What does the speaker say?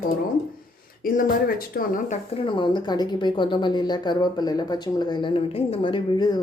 போகிறோம். இந்த மாதிரி வச்சுட்டோம்னா டக்குன்னு நம்ம வந்து கடைக்கு போய் கொத்தமல்லி இல்லை, கருவேப்பிலை இல்லை, பச்சை மிளகாய் இல்லைன்னு விட்டு இந்த மாதிரி விழுது.